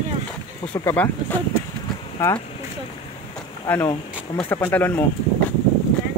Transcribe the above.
Busog ka ba? Busog. Ha? Busog. Ano? Kumusta pantalon mo?